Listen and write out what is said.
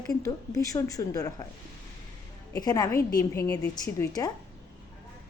কিন্তু ভীষণ সুন্দর হয়। এখানে আমি ডিম ভেঙে দিচ্ছি দুইটা।